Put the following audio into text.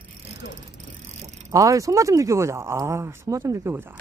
아, 손맛 좀 느껴보자. 아, 손맛 좀 느껴보자.